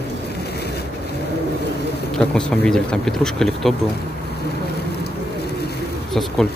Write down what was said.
Как мы с вами видели, там петрушка или кто был. За сколько?